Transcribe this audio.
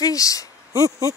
Vies.